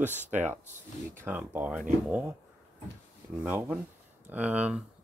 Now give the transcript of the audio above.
Stouts you can't buy anymore in Melbourne.